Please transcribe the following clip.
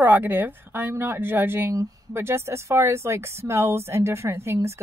Prerogative. I'm not judging, but just as far as like smells and different things go.